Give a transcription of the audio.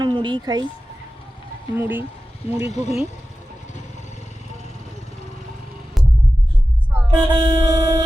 মুড়ি খাই, মুড়ি মুড়ি ঘুগনি।